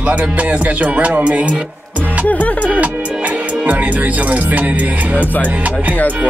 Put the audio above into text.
A lot of bands got your rent on me. 93 till infinity. That's like, I think that's